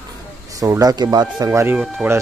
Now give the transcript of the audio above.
Soda के बाद संगवारी हो थोड़ा।